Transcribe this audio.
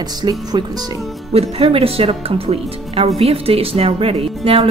And sleep frequency. With the parameter setup complete, our VFD is now ready. Now.